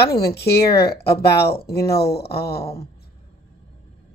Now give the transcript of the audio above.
I don't even care about, you know,